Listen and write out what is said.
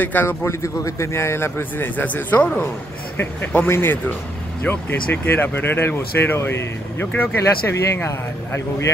El cargo político que tenía en la presidencia, ¿asesor o ministro? Yo que sé que era, pero era el vocero y yo creo que le hace bien al gobierno.